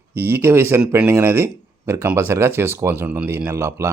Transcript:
ఈ eKYC pending అనేది మీరు కంపల్సరీగా చేసుకోవాల్సి ఉంటుంది ఈ నెల లోపల.